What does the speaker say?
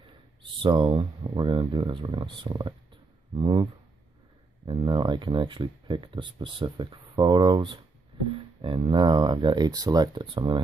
So what we're going to do is we're going to select move, and now I can actually pick the specific photos, and now I've got 8 selected. So I'm going to